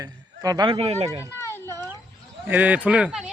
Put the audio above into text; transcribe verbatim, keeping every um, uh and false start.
তোমার বাপের বাড়ির এলাকা? এ ফুলের।